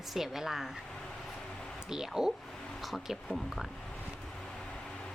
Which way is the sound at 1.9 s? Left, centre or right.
Centre.